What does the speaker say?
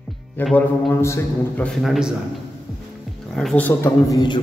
E agora vamos lá no segundo para finalizar. Tá? Eu vou soltar um vídeo.